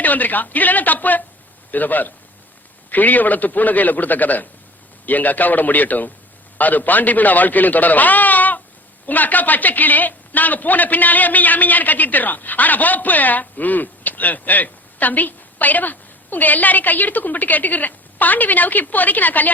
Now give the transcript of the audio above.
வந்திருக்கான். இதுல என்ன தப்பு? இத பார், கிழிய வளர்த்து பூனை கையில கொடுத்த கதை எங்க அக்காவோட முடியட்டும். அது பாண்டி மீனா வாழ்க்கையிலும் தொடர. உங்க அக்கா பச்சை கிளி, நாங்க பூனை பின்னாலேயே மீயா மீயான்னு கத்திட்டு திர்றோம். ஆனா போப்பு. தம்பி பைரவா, உங்க எல்லாரையும் கையெடுத்து கும்பிட்டு கேட்டுக்கிறேன். பாண்டி மீனாவுக்கு இப்போதைக்கு நான் கல்யாணம்.